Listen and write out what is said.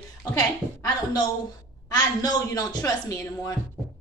Okay, I don't know. I know you don't trust me anymore.